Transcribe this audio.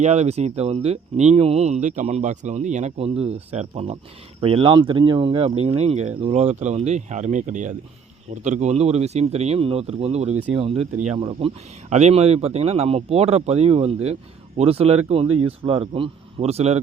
தெரியாத விஷயத்தை வந்து நீங்களும் வந்து கமெண்ட் பாக்ஸில் வந்து எனக்கு வந்து ஷேர் பண்ணலாம். இப்போ எல்லாம் தெரிஞ்சவங்க அப்படின்னு இங்கே உலகத்தில் வந்து யாருமே கிடையாது. ஒருத்தருக்கு வந்து ஒரு விஷயம் தெரியும், இன்னொருத்தருக்கு வந்து ஒரு விஷயம் வந்து தெரியாமல் இருக்கும். அதே மாதிரி பார்த்திங்கன்னா நம்ம போடுற பதிவு வந்து ஒரு சிலருக்கு வந்து யூஸ்ஃபுல்லாக இருக்கும், ஒரு சிலருக்கு.